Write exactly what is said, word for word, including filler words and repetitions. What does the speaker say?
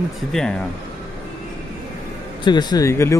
几点呀？这个是一个六。